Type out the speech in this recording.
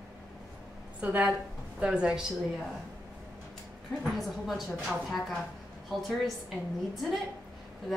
So that was actually, currently has a whole bunch of alpaca halters and leads in it. But